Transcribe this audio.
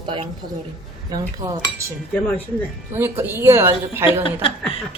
양파절임, 양파 부침. 이게 맛있네. 그러니까 이게 완전 발견이다.